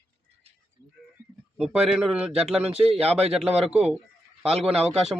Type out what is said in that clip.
32 జట్ల నుంచి 50 జట్ల వరకు పాల్గొనే అవకాశం.